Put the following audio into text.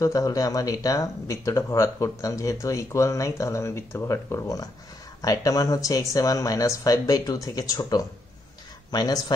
তাহলে আমার এটা বৃত্তটা ভরাট করতাম, যেহেতু ইকুয়াল নাই তাহলে আমি বৃত্ত ভরাট করব না। আরেকটা মান হচ্ছে এক্স এর মান -5/2 থেকে ছোট, মাইনাস।